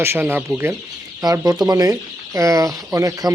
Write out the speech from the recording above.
না ভুগেন। আর বর্তমানে অনেক।